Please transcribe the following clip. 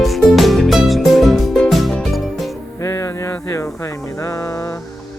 재밌는 친구예요. 네, 안녕하세요. 카입니다.